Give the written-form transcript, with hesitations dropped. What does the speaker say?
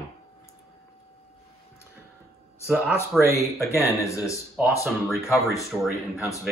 So the osprey, again, is this awesome recovery story in Pennsylvania.